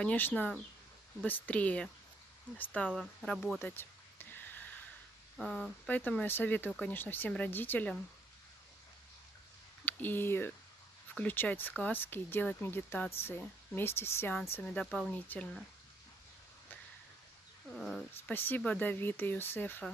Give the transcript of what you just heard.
Конечно, быстрее стало работать. Поэтому я советую, конечно, всем родителям и включать сказки, и делать медитации вместе с сеансами дополнительно. Спасибо, Давид и Юсефа,